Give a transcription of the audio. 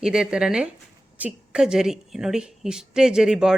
ಇದೇ ಥರನೇ ಚಿಕ್ಕ ಜರಿ ನೋಡಿ, ಇಷ್ಟೇ ಜರಿ.